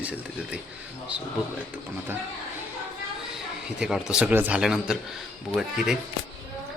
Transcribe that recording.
दिसेल तिथे ते. सो बघूयात आपण आता, इथे काढतो. सगळं झाल्यानंतर बघूयात की ते.